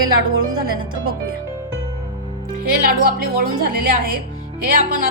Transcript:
हे लाडू वळून झाल्यानंतर बघूया. हे लाडू आपले वळून झालेले आहेत. हे आपण.